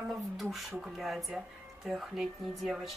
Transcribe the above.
В душу глядя трехлетней девочки.